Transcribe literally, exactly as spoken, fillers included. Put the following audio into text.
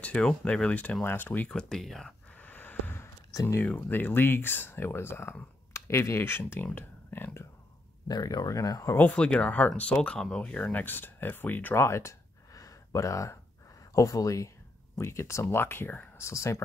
Too. They released him last week with the uh, the new the leagues. It was um, aviation themed, and there we go. We're gonna hopefully get our heart and soul combo here next if we draw it, but uh, hopefully we get some luck here. So Saint